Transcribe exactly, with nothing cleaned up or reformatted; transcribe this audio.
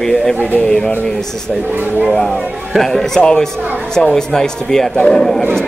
Every day, you know what I mean? It's just like, wow. And it's always it's always nice to be at that level. I'm just